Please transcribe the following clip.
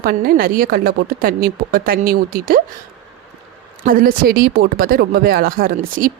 பண்ணேன், நிறைய கல்லை போட்டு தண்ணி ஊற்றிட்டு அதில் செடி போட்டு பார்த்தா ரொம்பவே அழகாக இருந்துச்சு.